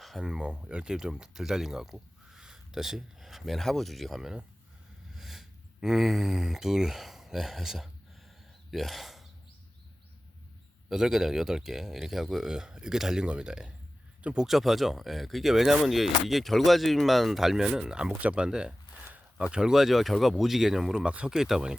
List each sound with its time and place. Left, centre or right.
0.0 s speech: centre
10.8 s speech: centre
14.4 s speech: centre